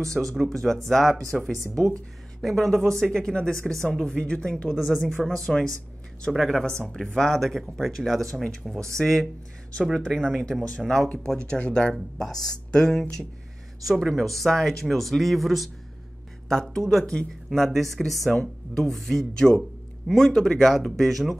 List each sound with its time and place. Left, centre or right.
0.3 s speech: centre
1.6 s speech: right
2.4 s speech: centre
10.8 s speech: centre
11.2 s speech: centre
13.8 s speech: centre
17.0 s speech: centre
17.5 s speech: centre